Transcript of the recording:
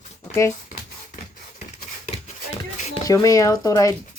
Okay? Show me how to ride.